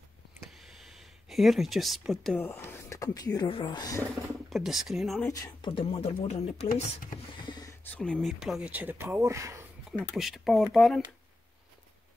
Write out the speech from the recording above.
Here I just put the computer, put the screen on it, put the motherboard on the place. So let me plug it to the power. I'm gonna push the power button.